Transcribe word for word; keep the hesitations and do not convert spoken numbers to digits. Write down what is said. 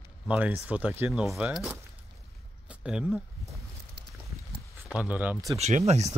Maleństwo takie nowe. M. W panoramce. Przyjemna historia.